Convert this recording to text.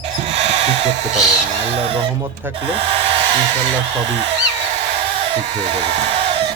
ঠিক করতে পারবেন না। আল্লাহর রহমত থাকলে ইনশাল্লাহ সবই ঠিক হয়ে যাবে।